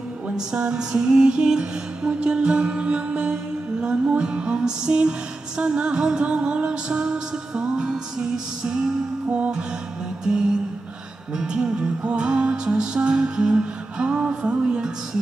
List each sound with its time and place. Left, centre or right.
0.5 s music: centre
9.3 s music: right